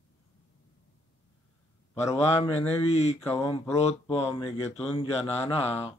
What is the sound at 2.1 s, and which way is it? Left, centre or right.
Speech, centre.